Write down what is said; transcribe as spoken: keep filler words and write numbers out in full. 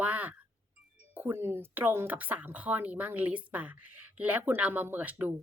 ว่า คุณตรงกับ สาม ข้อนี้มั่ง list มา แล้วคุณเอามา merge ดู